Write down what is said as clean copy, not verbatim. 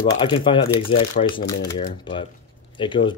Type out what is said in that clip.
I can find out the exact price in a minute here, but it goes.